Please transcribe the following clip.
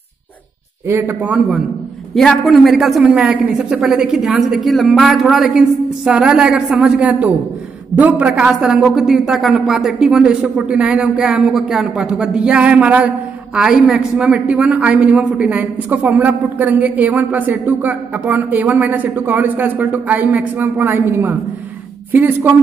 8/1। ये आपको न्यूमेरिकल समझ में आया कि नहीं? सबसे पहले देखिए, ध्यान से देखिए, लंबा है थोड़ा लेकिन सरल है अगर समझ गए तो। दो प्रकाश तरंगों की तीव्रता का अनुपात 81:49 है, उनके आयामों का क्या अनुपात होगा? दिया है हमारा I maximum 81, I minimum 49। इसको फॉर्मूला पुट करेंगे A1 plus A2 का upon A1 minus A2 का whole square equal to I maximum upon I minimum. फिर इसको हम